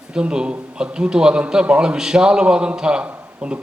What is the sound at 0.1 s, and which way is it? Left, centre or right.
A man's voice, centre.